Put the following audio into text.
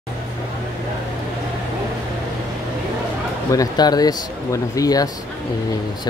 Buenas tardes, buenos días.